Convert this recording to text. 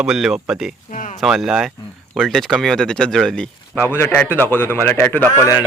बोलले बाप्पा ते समजलाय. व्होल्टेज कमी होतं त्याच्यात जळली. बाबूचा टॅटू दाखवतो तुम्हाला, टॅटू दाखवला.